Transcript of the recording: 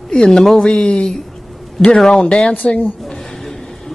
In the movie, did her own dancing.